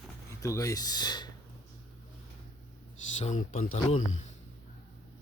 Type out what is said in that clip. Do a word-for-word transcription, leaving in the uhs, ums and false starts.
Ito guys, isang pantalon.